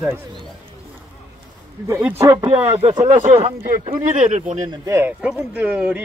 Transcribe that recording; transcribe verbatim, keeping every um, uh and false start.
있습니다. 그러니까 에티오피아 그 셀라시에 황제 근위대를 보냈는데 그분들이.